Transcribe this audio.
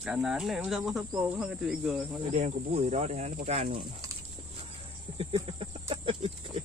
Kana aneuk sapo-sapo hana teubiet goe. Dia nyang kubur dah, dia hana pakai aneuk.